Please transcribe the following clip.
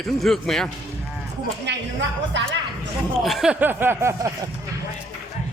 ถึงถึกแหม ผู้บอกไงนึงเนาะโอ้สาระก็บ่พอ